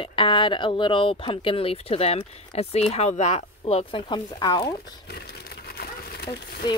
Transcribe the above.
Add a little pumpkin leaf to them and see how that looks and comes out. Let's see.